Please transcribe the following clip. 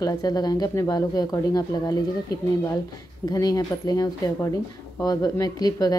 Clutcher लगाएंगे, अपने बालों के अकॉर्डिंग आप लगा लीजिएगा, कितने बाल घने हैं पतले हैं उसके अकॉर्डिंग। और मैं क्लिप वगैरह।